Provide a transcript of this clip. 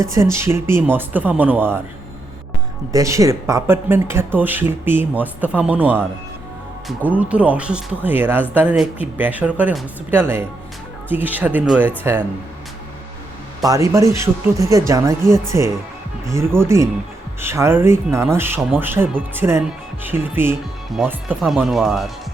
শিল্পী মোস্তফা মনোয়ার। দেশের পাপেটম্যান খ্যাত শিল্পী মোস্তফা মনোয়ার গুরুতর অসুস্থ হয়ে রাজধানীর একটি বেসরকারি হসপিটালে চিকিৎসাধীন রয়েছেন। পারিবারিক সূত্র থেকে জানা গিয়েছে, দীর্ঘদিন শারীরিক নানা সমস্যায় ভুগছিলেন শিল্পী মোস্তফা মনোয়ার।